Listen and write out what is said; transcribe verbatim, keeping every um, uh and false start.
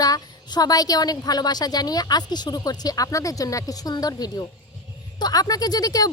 সবাইকে অনেক ভালোবাসা জানিয়ে আজকে শুরু করছি আপনাদের জন্য একটি সুন্দর ভিডিও। তো আপনাকে যদি কেউ